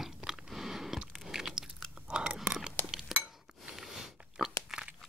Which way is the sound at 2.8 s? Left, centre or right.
Left.